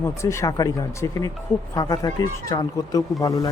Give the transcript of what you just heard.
হচ্ছে শাঁখারি ঘাট, যেখানে খুব ফাঁকা থাকে, স্নান করতেও খুব ভালো লাগে।